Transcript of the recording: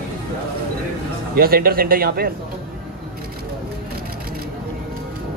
या centre centre यहाँ पे।